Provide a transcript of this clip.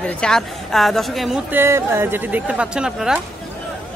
পেরেছি। আর দর্শক, এই মুহূর্তে যেটি দেখতে পাচ্ছেন আপনারা।